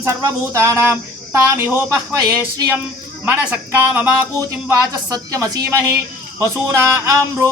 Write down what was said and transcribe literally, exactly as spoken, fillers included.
సర్వభూతానాం తామిహోపహ్వయే శ్రియం మనసక్కామమాకూతిం వాచ సత్యమసీమహి పశూనాం.